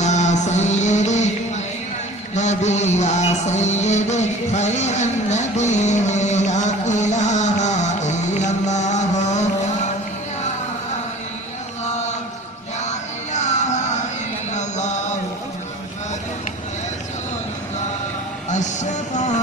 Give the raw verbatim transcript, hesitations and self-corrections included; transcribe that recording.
يا سيدي نبي يا سيدي خير النبي لا إله إلا الله. الشفاعة.